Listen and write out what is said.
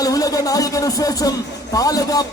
ഉലക നായകനു ശേഷം പാലക.